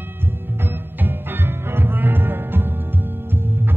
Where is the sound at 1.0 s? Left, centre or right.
Right.